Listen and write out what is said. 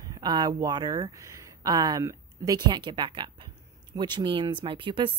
water, they can't get back up, which means my pupas